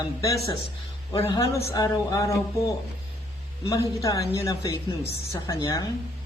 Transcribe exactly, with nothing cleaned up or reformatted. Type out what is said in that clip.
Beses or halos araw-araw po makikitaan niyo ng fake news sa kanyang.